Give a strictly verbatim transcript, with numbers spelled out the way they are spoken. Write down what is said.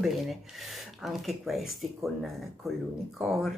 Bene, anche questi con, con l'unicorno.